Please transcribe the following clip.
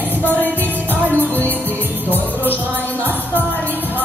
Сваритись, а любити, той врожай на старість.